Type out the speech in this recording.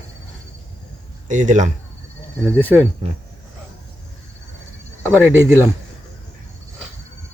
এই যে দিলাম। এনে দিছেন? হুম। আবার এটাই দিলাম।